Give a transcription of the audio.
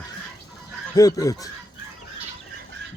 Hep et.